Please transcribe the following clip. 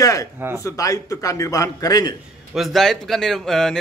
है, हाँ। उस दायित्व का निर्वहन करेंगे। उस दायित्व का।